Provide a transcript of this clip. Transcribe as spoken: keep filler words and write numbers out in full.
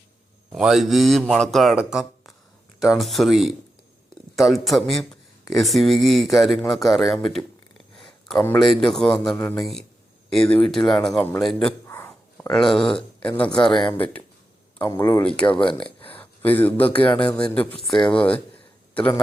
വൈദ്യുതി മുടക്കം അടക്കം ട്രാൻസ്ഫർ ചെയ്യും. തത്സമയം K S E ബിക്ക് ഈ കാര്യങ്ങളൊക്കെ അറിയാൻ പറ്റും. കംപ്ലൈന്റൊക്കെ വന്നിട്ടുണ്ടെങ്കിൽ ഏത് വീട്ടിലാണ് കംപ്ലൈൻറ്റ് ഉള്ളത് എന്നൊക്കെ അറിയാൻ പറ്റും, നമ്മൾ വിളിക്കാതെ തന്നെ. അപ്പോൾ ഇതൊക്കെയാണ് ഇതിന്റെ പ്രത്യേകത. ഇത്തരം.